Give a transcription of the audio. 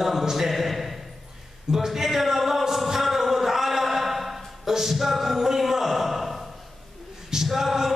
Mbështeten. Mbështetja në Allahu subhanahu wa ta'ala është shkaku më i madh. Shkaku.